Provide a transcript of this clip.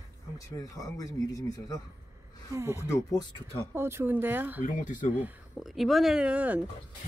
한국 집에 한국에 좀 일이 좀 있어서. 근데 버스 좋다. 좋은데요? 이런 것도 있어요. 이번에는.